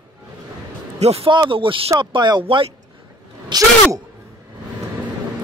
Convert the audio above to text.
Your father was shot by a white Jew.